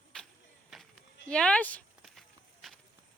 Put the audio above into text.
यश.